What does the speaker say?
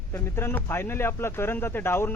तर मित्रांनो, फायनली आपला करंजा ते डाऊर.